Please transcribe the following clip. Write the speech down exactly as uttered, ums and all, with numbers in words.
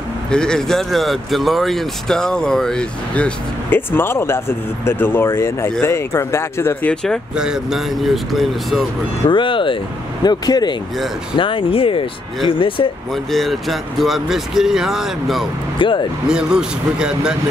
Is, is that a DeLorean style or is it just... It's modeled after the, the DeLorean, I yeah. think, from Back to the Future. I have nine years clean and sober. Really? No kidding. Yes. Nine years? Yeah. Do you miss it? One day at a time. Do I miss getting high? No. Good. Me and Lucifer got nothing.